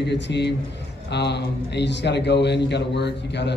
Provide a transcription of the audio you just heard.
Good team, and you just got to go in, you got to work, you got to.